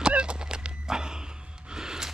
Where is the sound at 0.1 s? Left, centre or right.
Right.